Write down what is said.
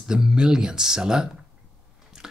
The Million Seller.